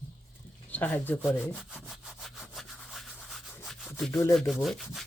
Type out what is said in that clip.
সাহায্য করে। একটু ডলে দেবো।